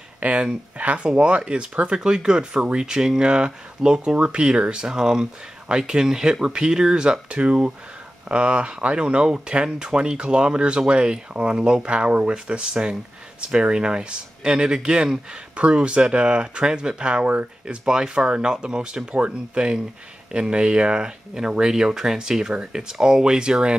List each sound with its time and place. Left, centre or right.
0.2 s speech: right